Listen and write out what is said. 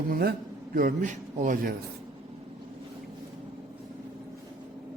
Görmüş olacağız.